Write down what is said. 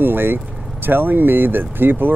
Telling me that people